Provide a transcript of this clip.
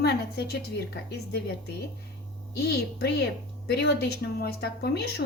У мене це четвірка із 9. І при періодичному ось так помішуванні.